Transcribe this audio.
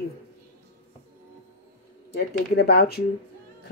They're thinking about you.